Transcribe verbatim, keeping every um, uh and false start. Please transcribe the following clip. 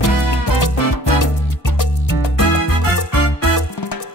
(no speech)